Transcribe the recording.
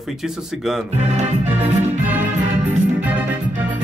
Feitiço Cigano.